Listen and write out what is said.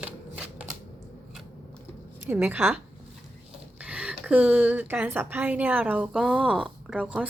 เห็นไหมคะ คือการสับไพ่เนี่ยเราก็